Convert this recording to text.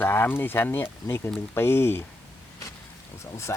3นี่ชั้นเนี้ยนี่คือ1 ปี 1 2